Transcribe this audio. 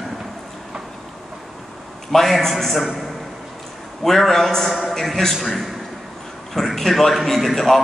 My answer is simple. Where else in history could a kid like me get the